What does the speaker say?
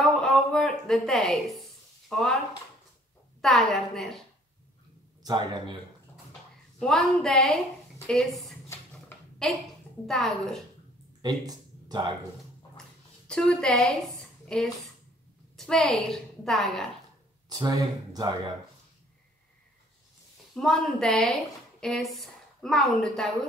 Go over the days or dagarnir. Dagarnir. One day is einn dagur. Einn dagur. 2 days is tveir dagar. Tveir dagar. Monday is mánudagur.